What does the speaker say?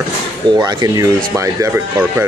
or I can use my debit or credit.